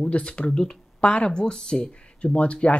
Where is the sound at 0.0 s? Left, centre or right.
Left.